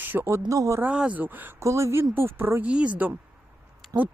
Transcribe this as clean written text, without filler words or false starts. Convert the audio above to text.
Що одного разу, коли він був проїздом у